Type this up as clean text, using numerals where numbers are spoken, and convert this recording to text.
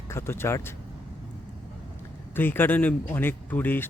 বিখ্যাত চার্চ। তো এই কারণে অনেক ট্যুরিস্ট।